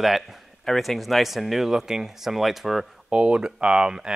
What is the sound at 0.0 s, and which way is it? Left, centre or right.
Speech, centre.